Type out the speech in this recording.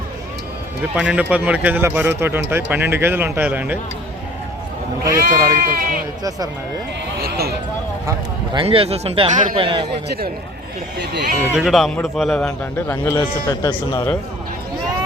ఇది 12-13 కేజీల బరువుతోటి ఉంటాయి. 12 కేజీలు ఉంటాయిలేండి. ఎంత ఇచ్చారు అడిగి తెలుసుకున్నాం. ఇచ్చేస్తారు నావి. రంగు వేసేస్తుంటే అమ్ముడు పోయినా. ఇది కూడా అమ్ముడు పోలేదంట అండి, రంగులు వేసి పెట్టేస్తున్నారు.